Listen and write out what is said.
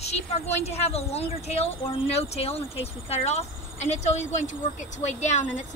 Sheep are going to have a longer tail or no tail in case we cut it off, and it's always going to work its way down, and it's